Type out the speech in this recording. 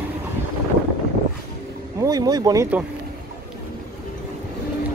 Muy, muy bonito.